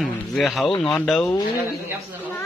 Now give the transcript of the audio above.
Dưa hấu ngon đâu.